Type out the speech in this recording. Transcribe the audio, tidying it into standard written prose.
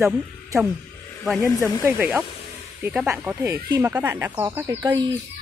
Giống trồng và nhân giống cây vảy ốc thì các bạn có thể, khi mà các bạn đã có các cái cây.